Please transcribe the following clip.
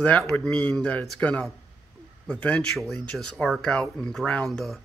That would mean that it's going to eventually just arc out and ground the